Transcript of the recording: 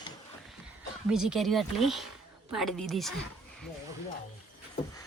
બીજી કેરીઓ આટલી પાડી દીધી છે.